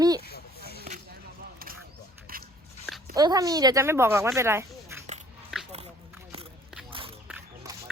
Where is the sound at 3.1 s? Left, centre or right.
Centre.